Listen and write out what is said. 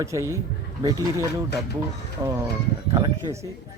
అయ్యి మెటీరియల్, డబ్బు కలెక్ట్ చేసి.